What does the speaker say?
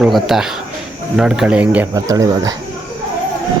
ಗೊತ್ತಾ? ನೋಡ್ಕೊಳ್ಳಿ ಹೆಂಗೆ ಬರ್ತಾಳೆ ಇವಾಗ.